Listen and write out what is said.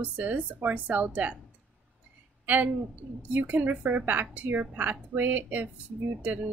or cell death. And you can refer back to your pathway if you didn't